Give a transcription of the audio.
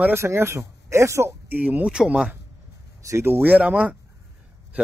Merecen eso. Eso y mucho más. Si tuviera más, se